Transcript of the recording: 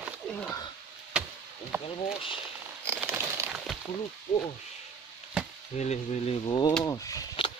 Tengkel bos. Belut bos. Bele-bele bos.